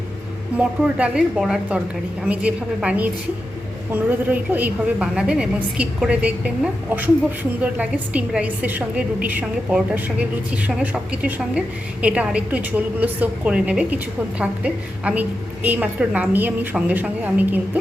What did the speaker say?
মটর ডালের বড়ার তরকারি আমি যেভাবে বানিয়েছি, অনুরোধ রইল এইভাবে বানাবেন এবং স্কিপ করে দেখবেন না। অসম্ভব সুন্দর লাগে স্টিম রাইসের সঙ্গে, রুটির সঙ্গে, পরোটার সঙ্গে, লুচির সঙ্গে, সব কিছুর সঙ্গে। এটা আরেকটু ঝোলগুলো সোক করে নেবে কিছুক্ষণ থাকলে। আমি এইমাত্র নামিয়ে আমি সঙ্গে সঙ্গে আমি কিন্তু।